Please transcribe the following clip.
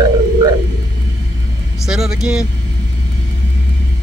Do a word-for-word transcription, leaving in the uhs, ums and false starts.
Say that again.